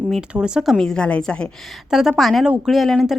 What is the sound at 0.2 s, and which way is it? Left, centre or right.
Speech, centre.